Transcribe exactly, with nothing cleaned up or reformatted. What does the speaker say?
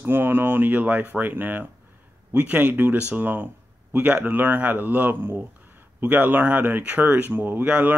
Going on in your life right now. We can't do this alone. We got to learn how to love more. We got to learn how to encourage more. We got to learn.